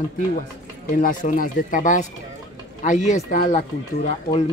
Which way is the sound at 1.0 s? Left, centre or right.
Left.